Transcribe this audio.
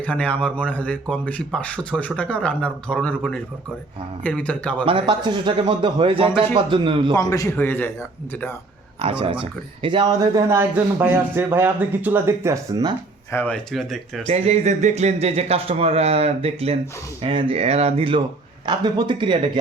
এখানে আমার মনে হয় যে কম বেশি 500-600 টাকা রান্নার ধরনের উপর নির্ভর করে, এর ভিতরে কাবার মানে 500-600 টাকার মধ্যে হয়ে যায় 4-5 জন লোকের। কম বেশি হয়ে যায়, যেটা আচ্ছা আচ্ছা। এই যে আমাদের এখানে আরেকজন ভাই আসছে, ভাই আপনি কি চুলা দেখতে আসছেন না? হ্যাঁ ভাই, চুলা দেখতে আসছি। এই যে দেখলেন যে কাস্টমাররা দেখলেন, হ্যাঁ, যে এরা নিল, আপনি প্রতিক্রিয়াটা কি?